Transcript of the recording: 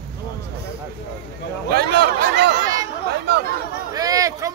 Bleib mal, bleib mal, bleib mal. Hey, komm.